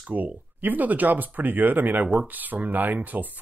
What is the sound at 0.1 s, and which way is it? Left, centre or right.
Speech, right.